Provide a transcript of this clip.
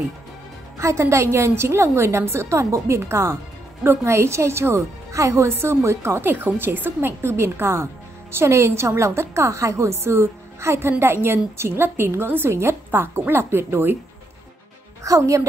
Hải thần đại nhân chính là người nắm giữ toàn bộ biển cả, được ngài che chở, hải hồn sư mới có thể khống chế sức mạnh từ biển cả. Cho nên trong lòng tất cả hải hồn sư, hải thần đại nhân chính là tín ngưỡng duy nhất và cũng là tuyệt đối. Khảo nghiệm.